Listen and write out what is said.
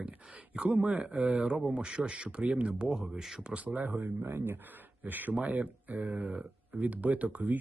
І коли ми робимо щось, що приємне Богові, що прославляє Його імення, що має відбиток.